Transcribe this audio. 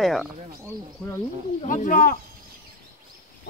고양이.